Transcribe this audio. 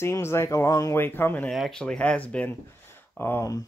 Seems like a long way coming. It actually has been.